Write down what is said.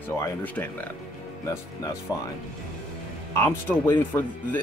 So I understand that. That's fine. I'm still waiting for